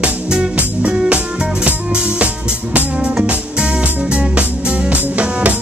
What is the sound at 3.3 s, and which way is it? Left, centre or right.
Music, centre.